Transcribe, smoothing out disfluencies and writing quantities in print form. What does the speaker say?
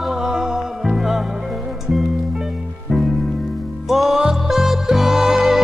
One another. For the day.